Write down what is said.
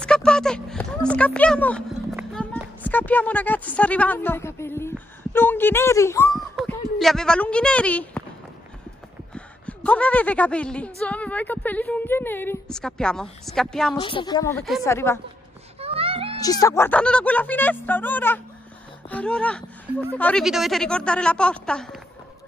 Scappate! Scappiamo! Scappiamo ragazzi, sta arrivando. I capelli lunghi neri. Li aveva lunghi neri? Come aveva i capelli? Già aveva i capelli lunghi e neri. Scappiamo, scappiamo, scappiamo perché sta arrivando. Ci sta guardando da quella finestra, Aurora! Aurora! Aurora, vi dovete ricordare la porta.